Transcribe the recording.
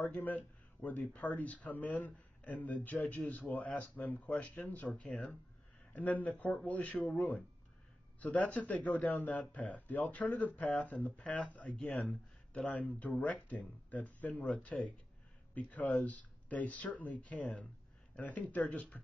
Argument where the parties come in and the judges will ask them questions, or can, and then the court will issue a ruling. So that's if they go down that path. The alternative path, and the path, again, that I'm directing that FINRA take, because they certainly can, and I think they're just